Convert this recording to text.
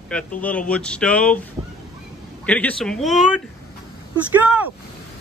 Got the little wood stove. Gotta get some wood. Let's go.